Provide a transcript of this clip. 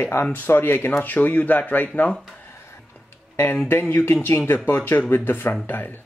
I'm sorry I cannot show you that right now. And then you can change the aperture with the front dial.